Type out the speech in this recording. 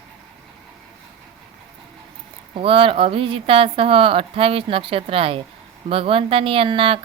वर अभिजितासह 28 नक्षत्र आहे. भगवंतांनी यांना.